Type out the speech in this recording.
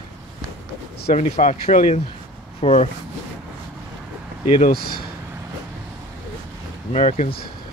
75 trillion for those Americans.